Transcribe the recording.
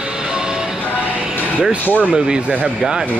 There's horror movies that have gotten